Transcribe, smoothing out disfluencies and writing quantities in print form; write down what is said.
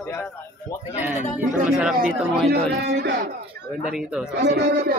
Ayan, dito masarap dito mga idol. Maganda rito. Kasi